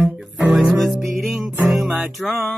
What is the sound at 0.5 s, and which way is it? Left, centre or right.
Music, centre.